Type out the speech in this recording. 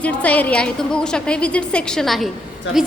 विजिटचा area आहे, तुम्ही बघू शकता, हे विजिट सेक्शन आहे.